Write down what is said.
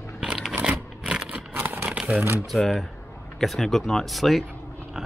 And getting a good night's sleep.